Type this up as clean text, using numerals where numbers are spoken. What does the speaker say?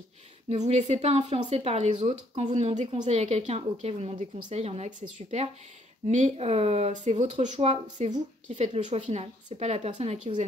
Ne vous laissez pas influencer par les autres. Quand vous demandez conseil à quelqu'un, ok, vous demandez conseil, il y en a que c'est super, mais c'est votre choix, c'est vous qui faites le choix final. C'est pas la personne à qui vous avez